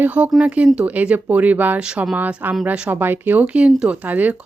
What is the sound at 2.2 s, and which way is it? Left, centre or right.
Speech, right.